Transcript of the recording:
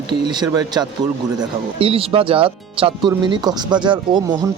ইলিশের বাড়ি চাঁদপুর ঘুরে দেখাবো। ইলিশ বাজার, চাঁদপুর মিনি কক্সবাজার ও মোহন।